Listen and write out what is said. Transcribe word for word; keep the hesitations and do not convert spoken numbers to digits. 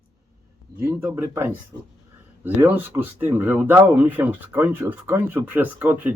Dzień dobry Państwu. W związku z tym, że udało mi się w końcu, w końcu przeskoczyć